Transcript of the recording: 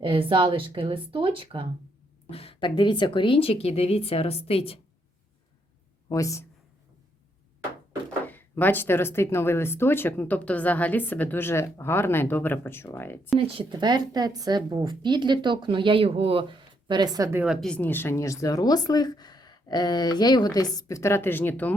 Залишки листочка. Так, дивіться, корінчики, дивіться, ростить. Ось. Бачите, ростить новий листочок, ну, тобто, взагалі себе дуже гарно і добре почувається. Четверте, це був підліток, ну, я його пересадила пізніше, ніж дорослих. Я його десь 1,5 тижні тому.